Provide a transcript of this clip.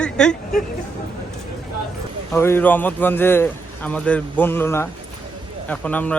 ওই রহমতগঞ্জে আমাদের বনলো না, এখন আমরা।